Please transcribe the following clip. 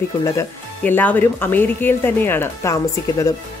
ഉള്ളത്. എല്ലാവരും അമേരിക്കയിൽ തന്നെയാണ് താമസിക്കുന്നത്.